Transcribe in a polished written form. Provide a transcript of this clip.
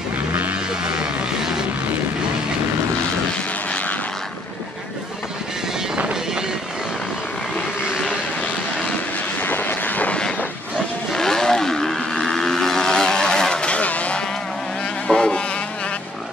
(no speech)